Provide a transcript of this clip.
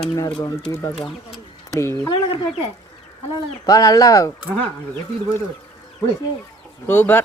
செம்மையாக இருக்கும். டீ பார்க்கலாம். பா நல்லா சூப்பர்.